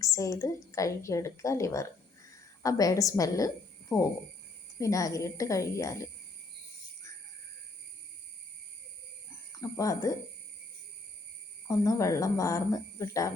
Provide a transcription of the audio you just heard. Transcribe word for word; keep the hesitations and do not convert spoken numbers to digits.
ചെയ്ത് കഴുകിയെടുക്കുക ലിവർ. ആ bad smell പോകും വിനാഗിരി ഇട്ട് കഴുകിയാൽ. അപ്പോൾ അത് ഒന്ന് വെള്ളം വാർന്ന് കിട്ടാൻ.